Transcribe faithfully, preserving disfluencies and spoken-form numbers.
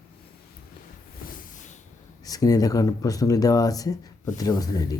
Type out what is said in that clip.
স্ক্রিনে দেখো প্রশ্নগুলি দেওয়া আছে, প্রত্যেকটা প্রশ্ন রেডি।